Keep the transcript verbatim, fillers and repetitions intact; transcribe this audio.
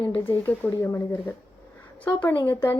நின்று ஜெயிக்கக்கூடிய மனிதர்கள். ஸோ அப்போ நீங்கள் தனி.